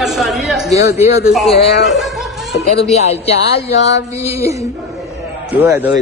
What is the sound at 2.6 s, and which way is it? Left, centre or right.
Speech, left.